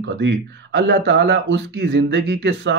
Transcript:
कदीर। अल्लाह ताला उसकी ज़िंदगी के।